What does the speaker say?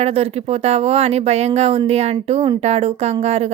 దొరికిపోతావో అని భయంగా ఉంది అంటూ ఉంటాడు కంగారుగా.